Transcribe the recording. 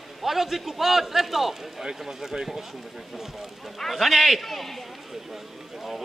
Pojď, Honzíku, pojď, tref to! A jak to má takový jako 8 takových pádů. Za něj!